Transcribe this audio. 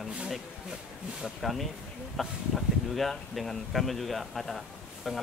Baik buat kami, praktik juga dengan kami juga ada.